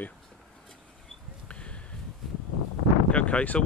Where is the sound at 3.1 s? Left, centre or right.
Left.